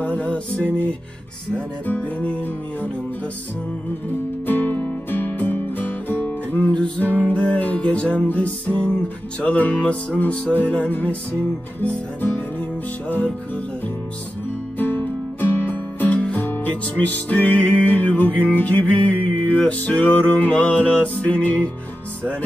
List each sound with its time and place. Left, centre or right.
0.0 s music: centre
1.5 s music: left
4.5 s music: left
14.8 s music: left